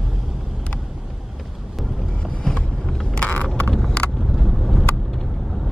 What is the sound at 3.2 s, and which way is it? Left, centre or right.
Vehicle, left.